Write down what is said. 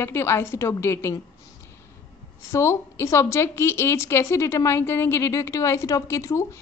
Isotope dating. सो इस object की as कैसे डिटरमाइन करेंगे radio active isotope के थ्रू?